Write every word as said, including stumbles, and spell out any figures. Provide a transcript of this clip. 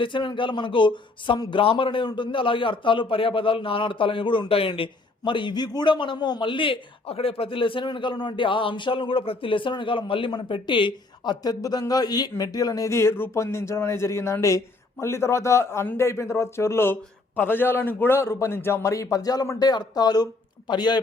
Lesson వెనకాల మనకు some grammar అనేది ఉంటుంది. అలాగే అర్థాలు, పర్యాపదాలు, నానార్థాలు అనేవి కూడా ఉంటాయండి. మరి ఇవి కూడా మనము మళ్ళీ అక్కడ ప్రతి లెసన్ వెనకాల ఉన్నటువంటి ఆ అంశాలను కూడా ప్రతి లెసన్ వెనకాల మళ్ళీ మనం పెట్టి అత్యద్భుతంగా ఈ మెటీరియల్ అనేది రూపొందించడం అనేది జరిగిందండి. మళ్ళీ తర్వాత అన్ని అయిపోయిన తర్వాత చివరిలో పదజాలాన్ని కూడా రూపొందించాం. మరి ఈ పదజాలం అంటే అర్థాలు, పర్యాయ.